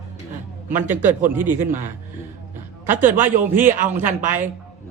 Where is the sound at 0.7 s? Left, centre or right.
Centre.